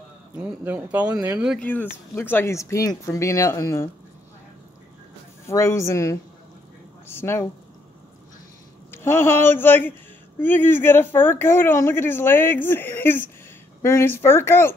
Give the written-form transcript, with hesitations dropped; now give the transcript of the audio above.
Don't fall in there. Look, he looks like he's pink from being out in the frozen snow. Ha ha, looks like, look, he's got a fur coat on. Look at his legs. He's wearing his fur coat.